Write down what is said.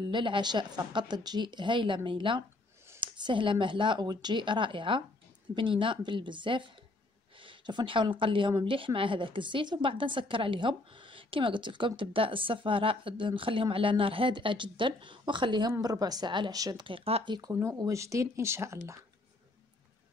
للعشاء فقط، تجي هايلة ميله سهلة مهله وتجي رائعة بنينه بالبزاف. شوفوا نحاول نقليهم مليح مع هذاك الزيت ومن بعد نسكر عليهم كما قلت لكم. تبدا الصفاره، نخليهم على نار هادئة جدا ونخليهم من ربع ساعة ل 20 دقيقة يكونوا واجدين ان شاء الله.